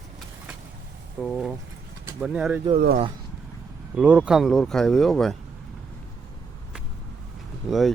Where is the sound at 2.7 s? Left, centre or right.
Right.